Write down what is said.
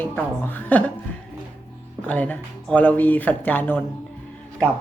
ต่อ อะไรนะอรวีสัจจานนท์ กับ